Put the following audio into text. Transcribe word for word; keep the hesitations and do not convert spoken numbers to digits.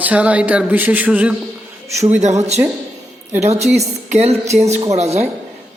এছাড়া এটার বিশেষ সুযোগ সুবিধা হচ্ছে, এটা হচ্ছে স্কেল চেঞ্জ করা যায়।